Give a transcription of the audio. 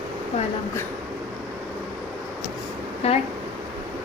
पाय लांब कर. काय?